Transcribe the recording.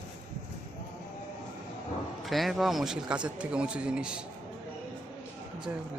ফ্রেমে পাওয়া মুশকিল, কাছের থেকে উঁচু জিনিস। যাই হোক।